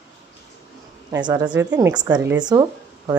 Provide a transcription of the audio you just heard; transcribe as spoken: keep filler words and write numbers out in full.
અને સરસ રીતે મિક્સ કરી લઈશું. હવે.